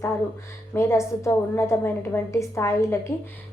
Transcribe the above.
మేధస్సుతో ఉన్నతమైనటువంటి స్థాయిలకి.